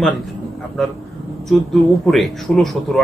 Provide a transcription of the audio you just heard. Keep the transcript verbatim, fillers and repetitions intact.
আপনার চোদ্দোর উপরে ষোলো সতেরো।